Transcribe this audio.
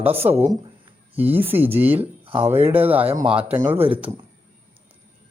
തടസ്സവും ECGയിൽ അവയുടേതായ മാറ്റങ്ങൾ വരുത്തും.